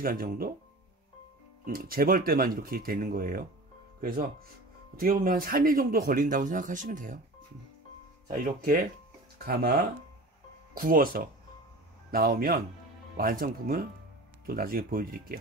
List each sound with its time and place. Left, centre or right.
0.0 s a man's voice: right
1.7 s a man's voice: right
8.3 s a man's voice: right